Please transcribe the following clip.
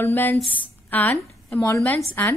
Emoluments and